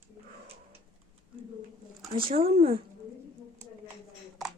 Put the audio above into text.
Açalım mı?